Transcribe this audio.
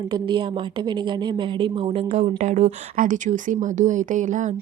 అంటుంది. ఆ మాట వినగానే మ్యాడీ మౌనంగా ఉంటాడు. అది చూసి మధు అయితే ఇలా.